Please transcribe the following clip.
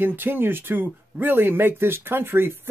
Continues to really make this country.